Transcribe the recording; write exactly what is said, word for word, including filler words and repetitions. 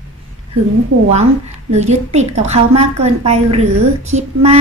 หึงหวง หรือยึดติดกับเขามากเกินไปหรือคิดมาก